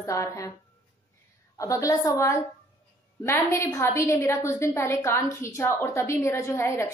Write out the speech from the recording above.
हैं। अब अगला सवाल, मैम मेरी भाभी ने मेरा कुछ दिन पहले कान खींचा और तभी मेरा जो है।